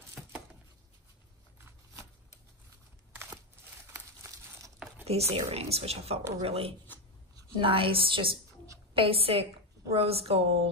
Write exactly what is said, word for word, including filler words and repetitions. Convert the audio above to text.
These earrings, which I thought were really nice, just basic rose gold.